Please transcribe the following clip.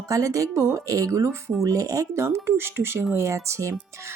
সকালে দেখব এগুলো ফুলে একদম টুসটুসে হয়ে আছে।